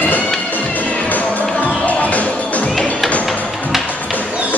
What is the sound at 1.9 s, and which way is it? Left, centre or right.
Music, left.